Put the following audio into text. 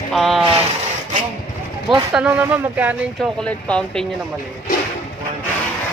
Boss, tanong naman magkano yung chocolate fountain niyo na maliit?